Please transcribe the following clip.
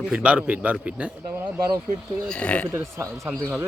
Fit, 12 fit, 12 fit না? এটা মনে হয় 12 ফিট থেকে 14 ফিটের সামথিং হবে।